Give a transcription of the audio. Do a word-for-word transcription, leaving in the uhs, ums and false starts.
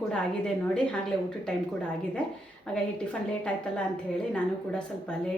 ಕೂಡ ಆಗಿದೆ ನೋಡಿ, ಆಗಲೇ ಊಟದ ಟೈಮ್ ಕೂಡ ಆಗಿದೆ. ಹಾಗಾಗಿ ಟಿಫನ್ ಲೇಟ್ ಆಯ್ತಲ್ಲ ಅಂತ ಹೇಳಿ ನಾನು ಕೂಡ ಸ್ವಲ್ಪ ಲೇಟ್.